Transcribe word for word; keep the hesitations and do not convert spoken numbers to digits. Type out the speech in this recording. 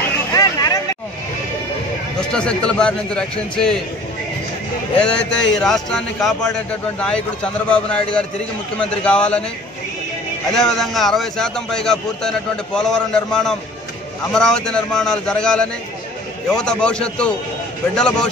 దుష్టశక్తుల బారి నుంచి రక్షించి ఏదైతే ఈ రాష్ట్రాన్ని కాపాడేటటువంటి నాయకుడు చంద్రబాబు నాయుడు గారు తిరిగి ముఖ్యమంత్రి కావాలని, అదేవిధంగా అరవై శాతం పైగా పూర్తయినటువంటి పోలవరం నిర్మాణం, అమరావతి నిర్మాణాలు జరగాలని, యువత భవిష్యత్తు, బిడ్డల భవిష్యత్తు.